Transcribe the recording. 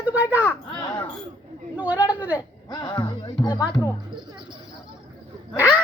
போயிட்டான். இன்னும் ஒரு இடம் இருக்குது, அதை பாத்துருவோம்.